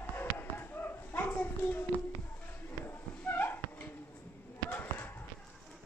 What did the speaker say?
Bye, Sophie.